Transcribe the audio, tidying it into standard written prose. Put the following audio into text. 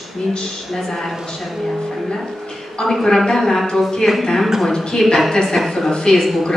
Nincs lezárva semmilyen felület. Amikor a Bellától kértem, hogy képet teszek föl a Facebookra.